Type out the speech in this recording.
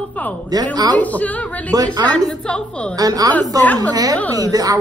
Fault. And we should really get shot in the toe for it. And I'm so happy that I